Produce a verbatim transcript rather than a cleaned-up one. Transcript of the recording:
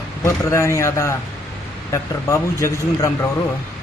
ಉಪ ಪ್ರಧಾನಿಯಾದ ಡಾಕ್ಟರ್ ಬಾಬು ಜಗಜೀವನ್ ರಾಮ್ರವರು.